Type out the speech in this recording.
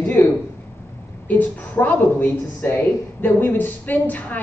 Do, it's probably to say that we would spend time.